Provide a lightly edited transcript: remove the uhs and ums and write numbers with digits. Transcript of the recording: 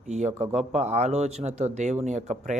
ఈ యొక్క గొప్ప ఆలోచనతో దేవుని యొక్క.